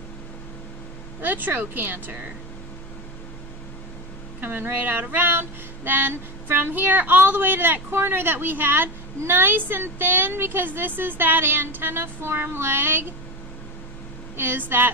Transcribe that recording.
The trochanter. Coming right out around. Then from here all the way to that corner that we had, nice and thin because this is that antenniform leg, is that